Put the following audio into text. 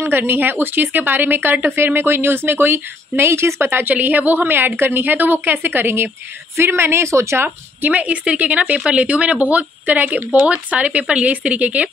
करनी है, उस चीज़ के बारे में करंट अफेयर में कोई न्यूज़ में कोई नई चीज़ पता चली है वो हमें ऐड करनी है, तो वो कैसे करेंगे। फिर मैंने सोचा कि मैं इस तरीके के ना पेपर लेती हूँ। मैंने बहुत तरह के बहुत सारे पेपर लिए इस तरीके के।